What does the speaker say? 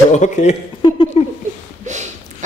Okay.